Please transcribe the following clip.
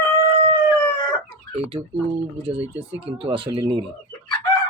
এইটুকু বোঝা যাইতেছে, কিন্তু আসলে নীল।